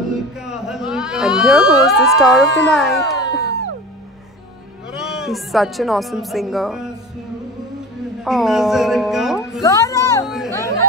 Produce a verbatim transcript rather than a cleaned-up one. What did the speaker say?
And here goes the star of the night. He's such an awesome singer. Aww.